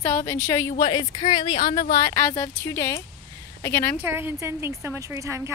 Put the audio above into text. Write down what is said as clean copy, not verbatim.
And show you what is currently on the lot as of today. Again, I'm Kara Hinson. Thanks so much for your time.